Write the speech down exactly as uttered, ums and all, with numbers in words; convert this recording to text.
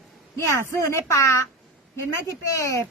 เนี่ยซื้อในป่า เห็นไหมที่เป้